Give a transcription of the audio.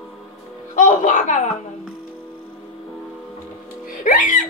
Oh, wow.